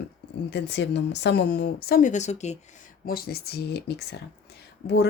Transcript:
інтенсивному, самій високій мощності міксера.